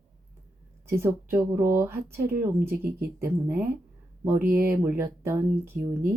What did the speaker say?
지속적으로 하체를 움직이기 때문에 머리에 몰렸던 기운이